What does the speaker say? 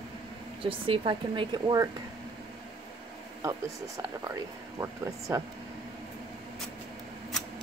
Just see if I can make it work. Oh, this is the side I've already worked with, so.